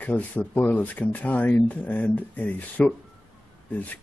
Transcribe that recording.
Because the boiler's contained and any soot is